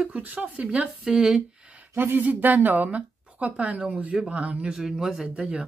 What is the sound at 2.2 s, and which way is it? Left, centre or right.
Speech, right.